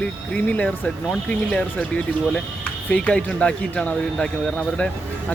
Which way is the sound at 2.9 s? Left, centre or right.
Centre.